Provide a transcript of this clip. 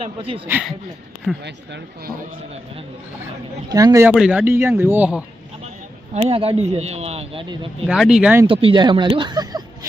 ક્યાં ગઈ આપણી ગાડી? ક્યાં ગઈ? ઓહો, અહીંયા ગાડી છે. ગાડી ગાયને તપી જાય હમણાં જો.